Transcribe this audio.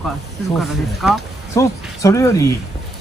かするからですか？そう、それより。